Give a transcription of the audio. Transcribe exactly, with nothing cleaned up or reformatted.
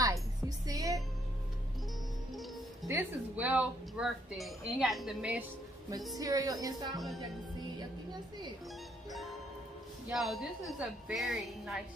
Nice. You see it? This is well worth it. And you got the mesh material inside. I don't know if y'all can see it. Y'all can y'all see it? Yo, this is a very nice.